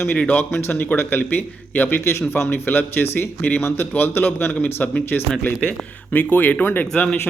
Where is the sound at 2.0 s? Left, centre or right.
Left.